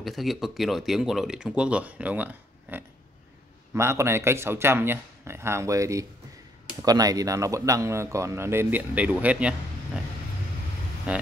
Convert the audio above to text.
Cái thương hiệu cực kỳ nổi tiếng của nội địa Trung Quốc rồi, đúng không ạ? Đấy. Mã con này cách 600 nhé. Đấy, hàng về thì con này thì là nó vẫn đang còn lên điện đầy đủ hết nhé. Đấy. Đấy.